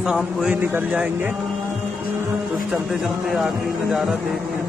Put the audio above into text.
शाम को ही निकल जाएंगे। तो चलते चलते आखिरी नज़ारा देख लीजिए।